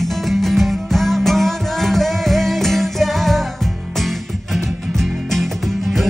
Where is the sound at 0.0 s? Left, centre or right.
Centre.